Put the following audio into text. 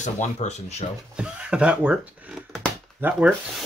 It's a one-person show. That worked. That worked.